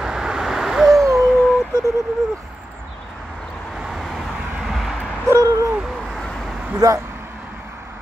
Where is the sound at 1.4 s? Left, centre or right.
Centre.